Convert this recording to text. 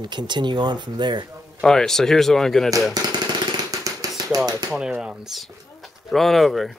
And continue on from there. Alright, so here's what I'm gonna do. SCAR, 20 rounds. Run over.